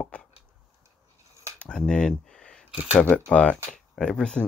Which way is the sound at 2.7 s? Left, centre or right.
Centre.